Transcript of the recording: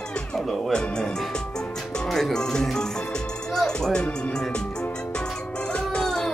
Hold up, wait a minute. Wait a minute. Wait a minute.